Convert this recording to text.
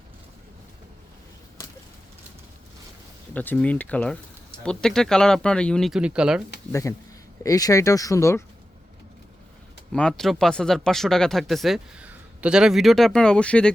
এটা হচ্ছে mint colour. প্রত্যেকটা কালার আপনার unique unique colour. দেখেন এই শাড়িটাও সুন্দর, মাত্র 5500 টাকা থাকতেছে। তো যারা ভিডিওটা আপনারা অবশ্যই।